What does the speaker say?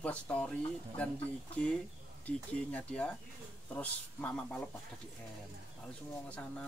Buat story dan di IG-nya dia, terus mama Palop pada DM, lalu semua ke sana.